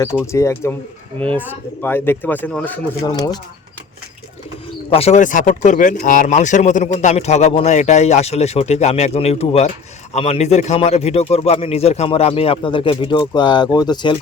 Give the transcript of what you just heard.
তুলছি একদম মোষ দেখতে পাচ্ছেন, অনেক সুন্দর সুন্দর মোষ। তো আশা করি সাপোর্ট করবেন। আর মানুষের মতন কিন্তু আমি ঠগাবো না, এটাই আসলে সঠিক। আমি একজন ইউটিউবার, আমার নিজের খামারে ভিডিও করব, আমি নিজের খামারে আমি আপনাদেরকে ভিডিও কবুতর সেল।